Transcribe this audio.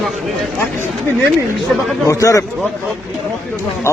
Muhtarım.